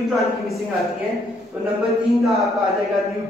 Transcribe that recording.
Neutron की missing आती है। तो नंबर 3 का आपका आ जाएगा।